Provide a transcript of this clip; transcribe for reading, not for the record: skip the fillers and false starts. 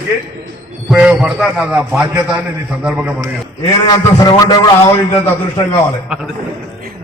ఉపయోగపడతా, నా బాధ్యత అని ఈ సందర్భంగా మనం ఏనుగంత శ్రమ అంటే కూడా ఆవగించేంత అదృష్టం కావాలి.